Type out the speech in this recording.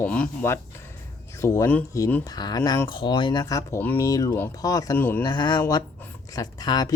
ผมวัด สวนหินผานางคอยนะครับผมมีหลวงพ่อสนุนนะฮะวัดศรัทธาพิ